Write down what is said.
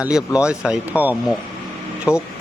เรียบร้อยใส่ท่อหมก โช้ค